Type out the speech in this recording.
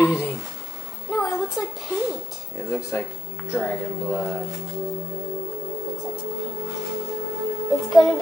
Bleeding. No, it looks like paint. It looks like dragon blood. Looks like paint. It's gonna